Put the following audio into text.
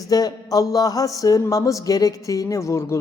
Allah'a sığınmamız gerektiğini vurguluyor.